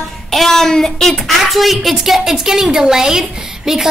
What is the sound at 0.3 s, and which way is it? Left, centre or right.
A child's voice, centre.